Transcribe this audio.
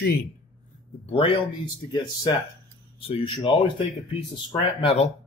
The braille needs to get set. So you should always take a piece of scrap metal.